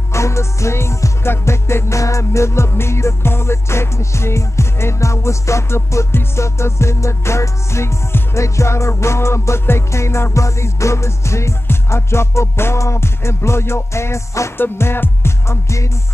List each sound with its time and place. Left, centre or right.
0.1 s music: left
14.6 s music: left